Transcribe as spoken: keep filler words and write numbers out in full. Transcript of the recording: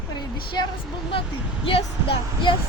Прийди ще раз, був на ти. Yes, да, yes.